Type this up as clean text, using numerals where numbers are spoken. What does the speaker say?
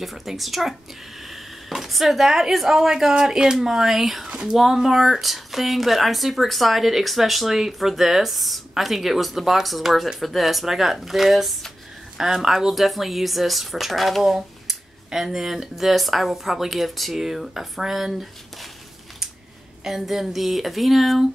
Different things to try. So that is all I got in my Walmart thing, but I'm super excited, especially for this. I think the box was worth it for this, but I got this. I will definitely use this for travel. And then this I will probably give to a friend. And then the Aveeno.